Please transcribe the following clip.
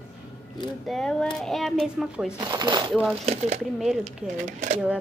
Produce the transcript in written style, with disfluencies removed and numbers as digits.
E o dela é a mesma coisa, que eu juntei primeiro que ela. E ela.